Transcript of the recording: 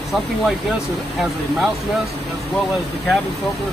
Something like this, it has a mouse nest as well as the cabin filter.